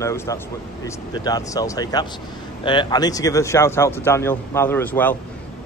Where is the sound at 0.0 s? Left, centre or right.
Centre.